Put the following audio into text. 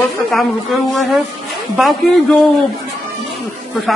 का काम रुके हुए हैं। बाकी जो।